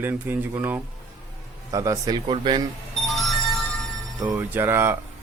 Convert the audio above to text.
ফিঞ্চগুলো দাদা সেল করবেন। তো যারা